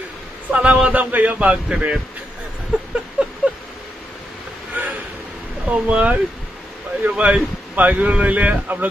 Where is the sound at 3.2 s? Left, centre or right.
Centre.